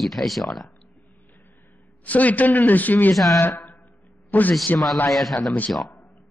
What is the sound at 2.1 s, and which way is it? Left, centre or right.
Speech, centre.